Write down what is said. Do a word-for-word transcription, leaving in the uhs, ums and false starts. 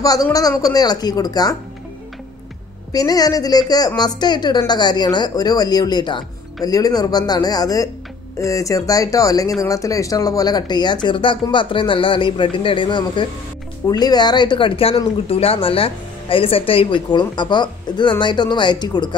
അപ്പോൾ അതും കൂടെ നമുക്കൊന്ന് ഇളക്കി കൊടുക്കാം. പിന്നെ ഞാൻ ഇതിലേക്ക് മസ്റ്റായിട്ട് ഇടേണ്ട കാര്യമാണ് ഒരു വലിയ ഉള്ളി ഇട്ടാ. വലിയ ഉള്ളി നിർബന്ധമാണ്. അത് ചെറുതായിട്ടോ അല്ലെങ്കിൽ നീളത്തിലോ ഇഷ്ടമുള്ള പോലെ കട്ട് ചെയ്യുക. ചെറുതാക്കുമ്പോൾ അത്രയും നല്ലതാണ്. ഈ ബ്രെഡിന്റെ ഇടയിൽ നിന്ന് നമുക്ക് ഉള്ളി വേറെ ആയിട്ട് കടിക്കാനൊന്നും കിട്ടൂല, നല്ല അതിൽ സെറ്റായി പോയിക്കോളും. അപ്പോൾ ഇത് നന്നായിട്ടൊന്ന് വഴറ്റി കൊടുക്കാം.